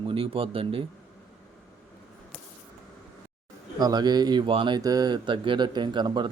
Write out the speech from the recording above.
మునిగిపోద్దండి. అలాగే ఈ వాన అయితే తగ్గేటట్టు ఏం కనపడట్లేదు.